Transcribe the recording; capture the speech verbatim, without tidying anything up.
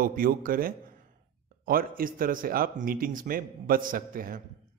उपयोग करें और इस तरह से आप मीटिंग्स में बच सकते हैं।